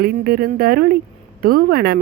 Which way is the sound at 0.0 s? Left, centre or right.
Right.